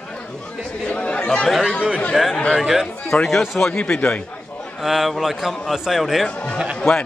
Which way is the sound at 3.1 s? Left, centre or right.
Left.